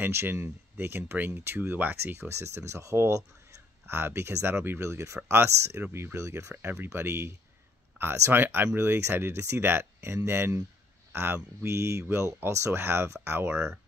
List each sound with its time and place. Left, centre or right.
0.0 s speech: right
6.5 s speech: right
11.1 s a sound: right
11.6 s speech: right